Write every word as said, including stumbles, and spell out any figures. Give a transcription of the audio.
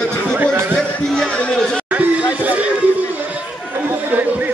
De boys dertien jaar inmiddels.